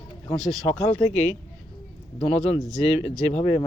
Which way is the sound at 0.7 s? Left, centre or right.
Left.